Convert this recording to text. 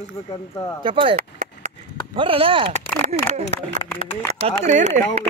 ಚಪ್ಪಾಳೆ ಹೊಡ್ರಲ್ಲ. ನಾವು.